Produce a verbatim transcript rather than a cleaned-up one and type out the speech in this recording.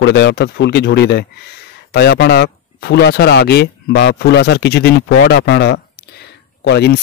করে দেয়, অর্থাৎ ফুলকে ঝরিয়ে দেয়। তাই আপনারা ফুল আসার আগে বা ফুল আসার কিছুদিন পর আপনারা কোরাজেন।